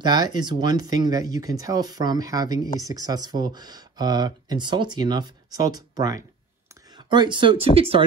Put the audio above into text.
That is one thing that you can tell from having a successful and salty enough salt brine. All right, so to get started,